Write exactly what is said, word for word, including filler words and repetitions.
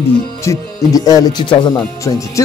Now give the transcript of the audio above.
The, in the early two thousand twenty-two.